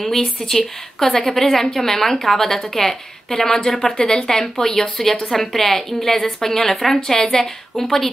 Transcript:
Linguistici, cosa che per esempio a me mancava, dato che per la maggior parte del tempo io ho studiato sempre inglese, spagnolo e francese, un po' di